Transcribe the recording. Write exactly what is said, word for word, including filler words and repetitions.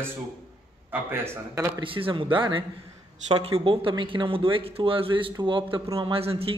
À peça, né? Ela precisa mudar, né? Só que o bom também que não mudou é que tu às vezes tu opta por uma mais antiga.